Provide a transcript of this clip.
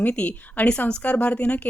समिती आणि संस्कार भारतीनं.